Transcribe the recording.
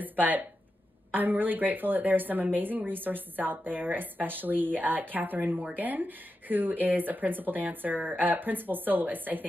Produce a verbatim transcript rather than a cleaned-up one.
But I'm really grateful that there are some amazing resources out there, especially uh, Catherine Morgan, who is a principal dancer, uh, principal soloist, I think.